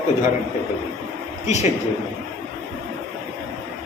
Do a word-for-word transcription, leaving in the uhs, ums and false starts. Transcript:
ঝরাতে হলো কিসের জন্য?